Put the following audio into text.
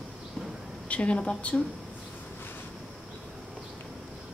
Check on a button.